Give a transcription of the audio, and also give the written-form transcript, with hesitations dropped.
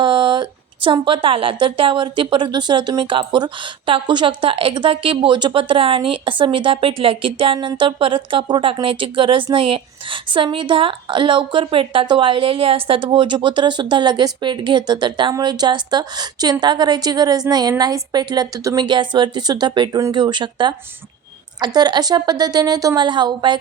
संपत आला तर त्यावरती परत दुसरा तुम्ही कापूर टाकू शकता. एकदा की भोजपत्र आणि समिधा पेटल्या की त्यानंतर परत कापूर टाकण्याची गरज नाही आहे. समिधा लवकर पेटतात, वाळलेले असतात, भोजपत्रसुद्धा लगेच पेट घेतं, तर त्यामुळे जास्त चिंता करायची गरज नाही आहे. नाहीच पेटल्या तर तुम्ही गॅसवरती सुद्धा पेटवून घेऊ शकता. तर अशा पद्धतीने तुम्हाला हा उपाय.